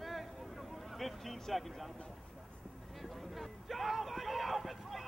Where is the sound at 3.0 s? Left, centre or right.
Centre.